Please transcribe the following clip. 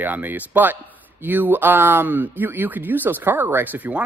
On these, but you could use those car racks if you wanted.